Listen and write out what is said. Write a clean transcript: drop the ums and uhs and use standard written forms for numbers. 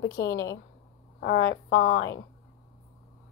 Bikini. Alright, fine.